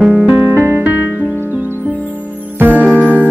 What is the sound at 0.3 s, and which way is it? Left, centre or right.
Music, right.